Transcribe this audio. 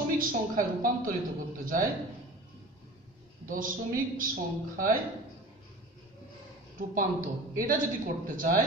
দশমিক সংখ্যায় রূপান্তরিত করতে চাই, দশমিক সংখ্যায় রূপান্তর এটা যদি করতে চাই।